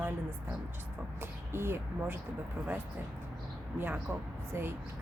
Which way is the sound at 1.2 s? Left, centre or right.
Right.